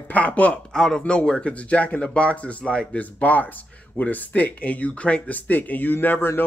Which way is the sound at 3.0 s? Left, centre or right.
Left.